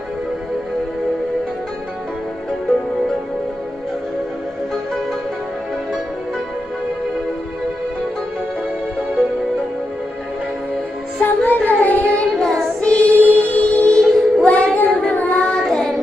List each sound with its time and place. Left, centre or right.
11.1 s child singing: left
12.4 s child singing: centre
12.8 s child singing: left
13.2 s music: left
15.3 s child singing: centre